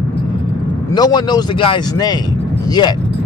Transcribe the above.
No one knows the guy's name yet.